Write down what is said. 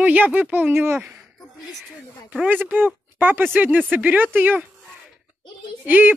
Я выполнила просьбу. Папа сегодня соберет ее и